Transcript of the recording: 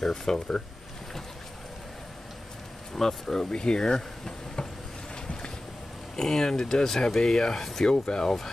Air filter. Muffler over here. And it does have a fuel valve.